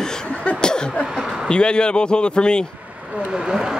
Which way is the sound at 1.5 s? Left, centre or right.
Centre.